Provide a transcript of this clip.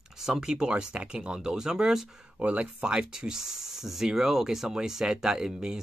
Some people are stacking on those numbers, or like 5 to 0. Okay, somebody said that it means